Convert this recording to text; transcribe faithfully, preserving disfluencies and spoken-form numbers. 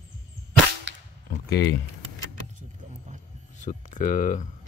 Oke. Shoot keempat. Shoot ke.